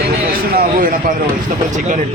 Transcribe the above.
First ನಾವು ಏನಪ್ಪ ಅಂದರೆ ವೆಜಿಟೇಬಲ್ ಚಿಕನ್.